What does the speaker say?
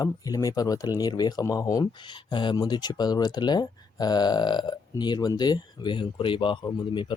இளமை பருவத்தில் நீர் வேகமாகவும், முதிர்ச்சி பருவத்தில் நீர் வந்து வேகம் குறைவாகவும், முதுமை.